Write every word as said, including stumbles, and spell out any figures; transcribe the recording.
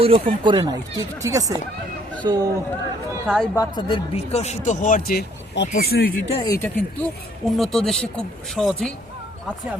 ওই রকম করে নাই, ঠিক ঠিক আছে। সো তাই বাচ্চাদের বিকশিত হওয়ার যে অপরচুনিটিটা, এইটা কিন্তু উন্নত দেশে খুব সহজেই আছে।